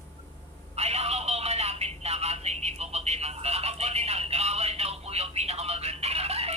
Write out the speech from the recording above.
Ay, ako po malapit na kaso hindi po ko tinanggap. Ako po tinanggap. Bawal daw po yung pinakamaganda.